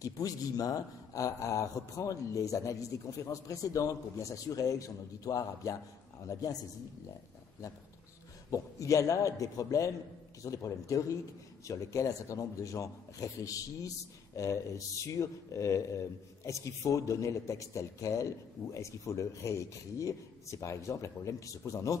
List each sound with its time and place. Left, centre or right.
0.0 s speech: left
8.5 s a man's voice: left